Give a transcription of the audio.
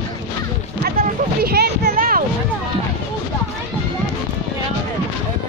I thought I was supposed to be handing them out.